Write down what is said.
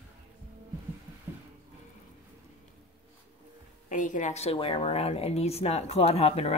And you can actually wear him around, and he's not clod hopping around.